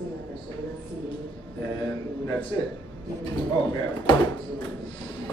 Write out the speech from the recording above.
And that's it. Oh, yeah.